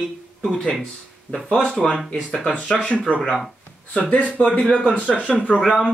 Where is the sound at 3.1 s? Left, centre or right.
Left.